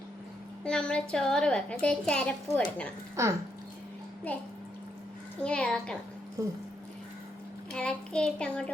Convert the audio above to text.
നമ്മൾ ചോറ് വെക്കണം. ദേ ചരപ്പ് കൊടുക്കണം. ദേ, ഇങ്ങനെ ഇളക്കണം. ഇളക്കിയിട്ട് അങ്ങോട്ട്.